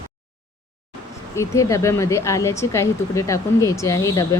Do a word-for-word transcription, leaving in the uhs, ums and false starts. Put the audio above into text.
इथे डब्यामध्ये आल्याचे काही तुकडे टाकून घ्यायचे आहे. डब्या.